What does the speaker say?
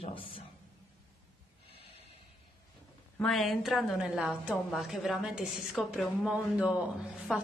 Rosso. Ma è entrando nella tomba che veramente si scopre un mondo fatto.